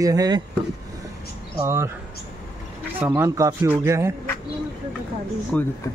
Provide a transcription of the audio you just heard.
है और सामान काफ़ी हो गया है, कोई दिक्कत।